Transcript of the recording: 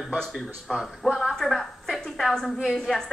Must be responding. Well, after about 50,000 views, yes.